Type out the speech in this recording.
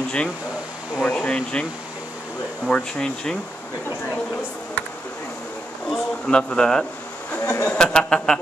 Changing, more changing, more changing. Enough of that.